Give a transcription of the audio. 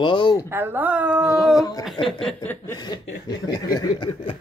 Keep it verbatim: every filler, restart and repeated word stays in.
Hello? Hello.